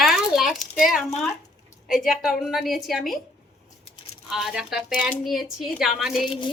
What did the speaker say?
লাস্টে আমার এই যে একটা ওড়না নিয়েছি আমি, আর একটা প্যান্ট নিয়েছি, জামা নেইনি।